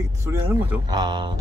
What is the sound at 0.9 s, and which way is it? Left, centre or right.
Speech, centre.